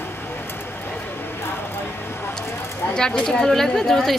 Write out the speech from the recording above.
যার যেটা ভালো লাগবে দ্রুত।